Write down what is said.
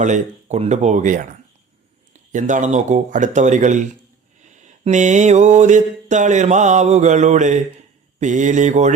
കൊണ്ടുപോവുകയാണ്. എന്താണെന്ന് നോക്കൂ അടുത്ത വരികളിൽ. നീ ഊതിത്തളിർമാവുകളുടെ പീലി.